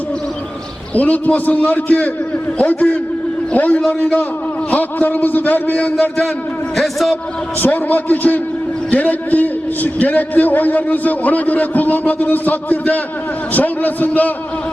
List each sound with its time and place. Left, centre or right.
0.9 s a man's voice: left
4.7 s a man's voice: left
6.7 s a man's voice: centre
7.6 s a man's voice: left